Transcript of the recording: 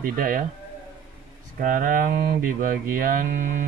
Tidak ya. Sekarang di bagian